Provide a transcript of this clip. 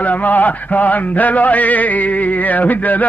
Aman delay.